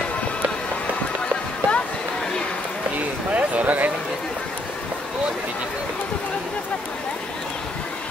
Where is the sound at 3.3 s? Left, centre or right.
Right.